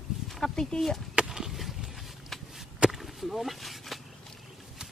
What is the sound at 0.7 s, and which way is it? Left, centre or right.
Speech, centre.